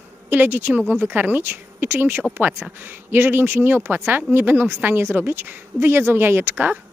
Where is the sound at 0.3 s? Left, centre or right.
Right.